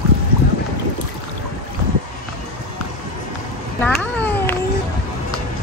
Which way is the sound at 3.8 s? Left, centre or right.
Centre.